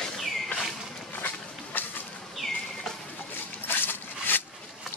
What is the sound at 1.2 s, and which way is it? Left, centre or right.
Walk, left.